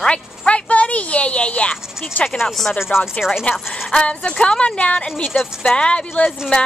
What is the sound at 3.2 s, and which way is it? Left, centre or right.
Speech, centre.